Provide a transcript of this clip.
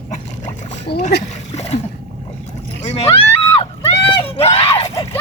Puta. Uy, meron.